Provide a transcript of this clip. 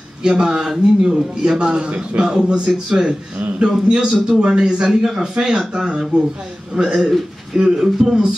Ya ba nini oyo, ya ba homosexuel. Donc nyonso to wana ezali kaka fin ya temps yango mpo.